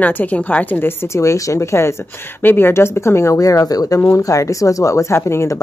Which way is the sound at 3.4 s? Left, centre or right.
Left.